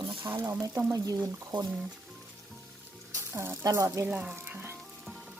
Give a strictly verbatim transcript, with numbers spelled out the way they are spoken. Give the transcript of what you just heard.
นะคะ เราไม่ต้องมายืนคน ตลอดเวลาค่ะ